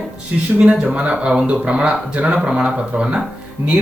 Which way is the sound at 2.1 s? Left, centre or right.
Right.